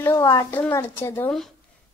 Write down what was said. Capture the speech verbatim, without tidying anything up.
Water നിറച്ചതും.